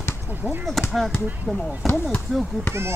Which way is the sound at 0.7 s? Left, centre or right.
Centre.